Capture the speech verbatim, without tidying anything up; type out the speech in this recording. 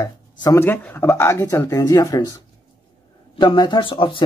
है। समझ गए? अब आगे चलते हैं। जी हाँ friends, the methods of.